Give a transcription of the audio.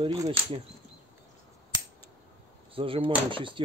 Сторіночки. Зажимаем.